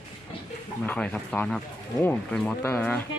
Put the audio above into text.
ไม่ค่อยซับซ้อนครับ โอ้เป็นมอเตอร์นะ